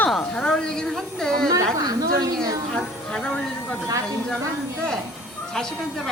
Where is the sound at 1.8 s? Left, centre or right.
Right.